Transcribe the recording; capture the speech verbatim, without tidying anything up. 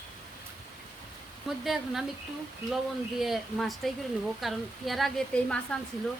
মধ্যে এখন আমি একটু লবণ দিয়ে মাছটাই করে নেবো, কারণ এর আগে এই মাছ আনছিল।